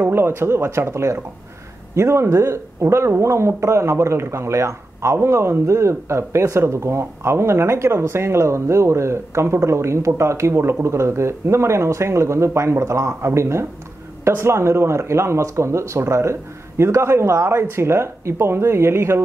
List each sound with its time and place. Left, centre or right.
0.1 s speech: right